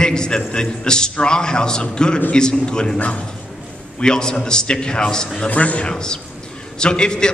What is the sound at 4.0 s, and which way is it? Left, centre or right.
A man's voice, centre.